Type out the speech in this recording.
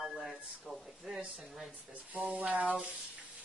Let's go like this and rinse this bowl out.